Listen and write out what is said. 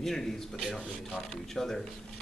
Communities, but they don't really talk to each other.